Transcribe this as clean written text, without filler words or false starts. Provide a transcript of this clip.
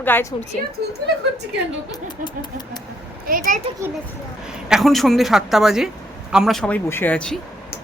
গায়ে ছুঁড়ছে। এটাই তো কিনেছিলাম। এখন সন্ধ্যে 7টা বাজে, আমরা সবাই বসে আছি।